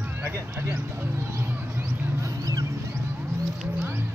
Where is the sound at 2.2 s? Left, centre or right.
Right.